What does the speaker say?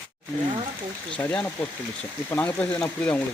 சரியான போஸ்ட் சொல்லிச்சு. இப்போ நாங்கள் பேசுறது என்ன புரியுதா உங்களுக்கு?